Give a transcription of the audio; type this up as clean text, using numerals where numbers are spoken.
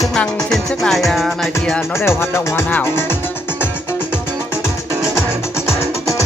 Chức năng trên chiếc này thì nó đều hoạt động hoàn hảo.